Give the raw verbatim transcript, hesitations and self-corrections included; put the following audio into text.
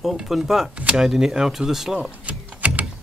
Up and back, guiding it out of the slot.